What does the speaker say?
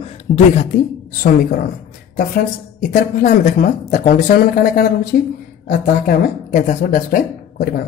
ଦ୍ୱିଘାତୀ ସମୀକରଣ। ତ ଫ୍ରେଣ୍ଡସ୍, ଇତାର ପହଲା ଆମେ ଦେଖମା ତାର କଣ୍ଡିସନ ମାନେ କାଣା କାଣା ରହୁଛି ଆର୍ ତାହାକେ ଆମେ କେନ୍ତା ସବୁ ଡେସ୍କ୍ରାଇବ୍ କରିପାରମା।